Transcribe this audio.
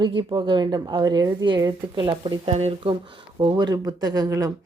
போக வேண்டும். அவர் எழுதிய எழுத்துக்கள் அப்படித்தான் இருக்கும் ஒவ்வொரு புத்தகங்களும்.